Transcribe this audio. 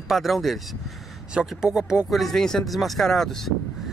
Padrão deles. Só que pouco a pouco eles vêm sendo desmascarados.